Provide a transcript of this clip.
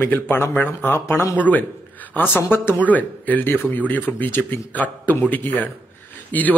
പണം വേണം. ആ പണം മുഴുവൻ, ആ സമ്പത്ത് മുഴുവൻ LDFും UDFും BJPയും കട്ടുമുടിക്കുകയാണ്.